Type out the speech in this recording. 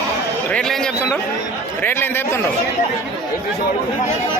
రేట్లు ఏం చెప్తుండ్రు? రేట్లు ఏం చెప్తుండ్రు?